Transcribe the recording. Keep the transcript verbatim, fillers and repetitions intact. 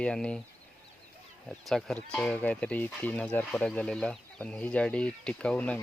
आणि याचा खर्च काहीतरी तीन हजारपर्यंत झालेला, पण ही जाळी टिकाऊ नाही.